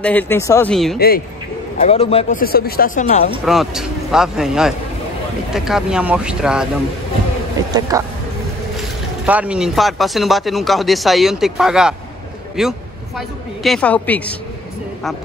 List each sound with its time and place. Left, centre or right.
0.0 s speech: centre
0.9 s speech: left
3.4 s speech: centre
9.2 s speech: centre